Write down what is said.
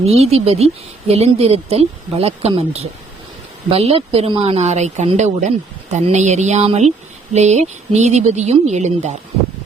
நீதிபதி எழுந்திருத்தல் வழக்கமன்று. வள்ளற் பெருமானாரை கண்டவுடன் தன்னையறியாமலே நீதிபதியும் எழுந்தார்.